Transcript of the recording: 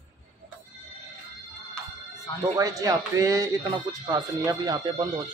तो गाइस यहाँ पे इतना कुछ खास नहीं है, अभी यहाँ पे बंद हो।